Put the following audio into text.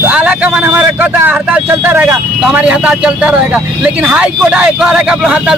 तो आला कमान हमारा कहता है हड़ताल चलता रहेगा तो हमारी हड़ताल चलता रहेगा, लेकिन हाई कोर्ट आए कह रहा है कि आप लोग हड़ताल।